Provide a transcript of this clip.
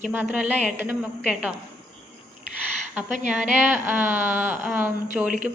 മാത്രമല്ല ഏട്ടനും ഒക്കെ കേട്ടോ. അപ്പം ഞാൻ ജോലിക്ക്.